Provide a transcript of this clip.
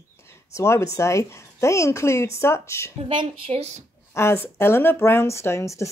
So I would say they include such adventures as Eleanor Brownstone's